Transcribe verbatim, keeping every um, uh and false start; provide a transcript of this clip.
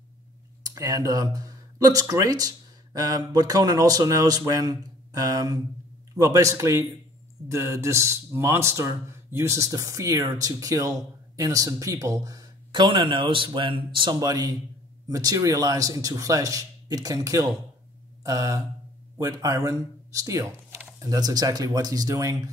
And uh, looks great. Um, but Conan also knows when, um, well, basically the this monster uses the fear to kill innocent people. Conan knows when somebody materializes into flesh, it can kill uh, with iron steel. And that's exactly what he's doing.